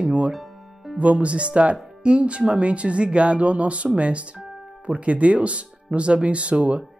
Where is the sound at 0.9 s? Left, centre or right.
Right.